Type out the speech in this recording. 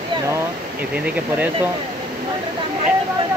No, y fíjense que por eso.